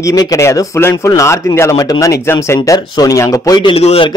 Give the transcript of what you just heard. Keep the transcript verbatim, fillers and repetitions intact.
எங்கேயுமே கிடையாது. Full and full north இந்தியாவில் மட்டும்தான் exam centre. So நீங்க அங்க போயிட்டு எழுதுவதற்கு.